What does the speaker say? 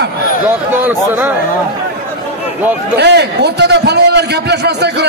Zohidni olishsin, ha? Ey, o'rtada polvonlar gaplashmasdan.